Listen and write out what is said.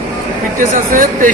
Fitness আছে।